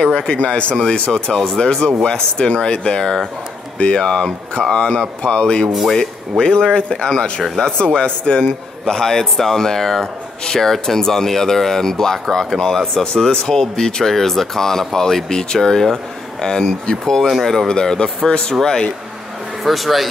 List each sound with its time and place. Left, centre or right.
0.1 s speech: left
1.1 s speech: left
5.7 s speech: centre
5.9 s speech: left
13.0 s speech: left
17.6 s speech: left
19.6 s speech: centre